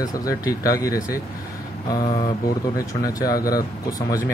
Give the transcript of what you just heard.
सबसे ठीक ठाक ही रहसे, बोर तो नहीं छोड़ना चाहिए। अगर आपको समझ में।